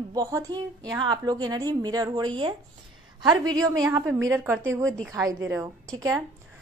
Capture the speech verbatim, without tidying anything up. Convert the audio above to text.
बहुत ही यहाँ आप लोग की एनर्जी मिरर हो रही है, हर वीडियो में यहाँ पे मिरर करते हुए दिखाई दे रहे हो, ठीक है।